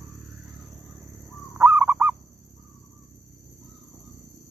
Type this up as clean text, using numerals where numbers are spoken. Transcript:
(no speech)